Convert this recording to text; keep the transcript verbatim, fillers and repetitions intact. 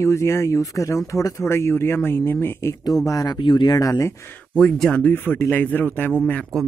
Urea use कर रहा हूँ, थोड़ा थोड़ा यूरिया महीने में एक दो बार आप यूरिया डालें, वो एक जादुई फर्टिलाइज़र होता है, वो मैं आपको।